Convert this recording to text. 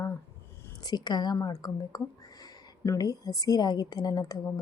ಸಿಕ್ಕಾಗ ಮಾಡ್ಕೊಬೇಕು. ನೋಡಿ, ಹಸಿ ರಾಗಿ ತೆನೆನ ತೊಗೊಂಬಂದು.